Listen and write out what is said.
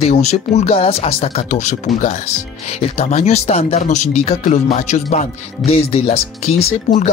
De 11 pulgadas hasta 14 pulgadas. El tamaño estándar nos indica que los machos van desde las 15 pulgadas.